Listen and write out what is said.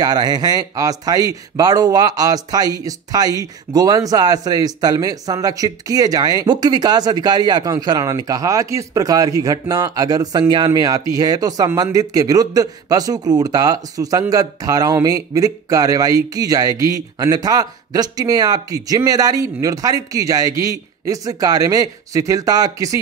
आ रहे हैं। अस्थायी बाड़ों व अस्थायी स्थायी गोवंश आश्रय स्थल में संरक्षित किए जाएं। मुख्य विकास अधिकारी आकांक्षा राणा ने कहा कि इस प्रकार की घटना अगर संज्ञान में आती है तो संबंधित के विरुद्ध पशु क्रूरता सुसंगत धाराओं में विधिक कार्रवाई की जाएगी, अन्यथा दृष्टि में आपकी जिम्मेदारी निर्धारित की जाएगी। इस कार्य में शिथिलता किसी